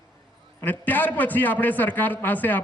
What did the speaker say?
અને ત્યાર પછી આપણે સરકાર પાસે.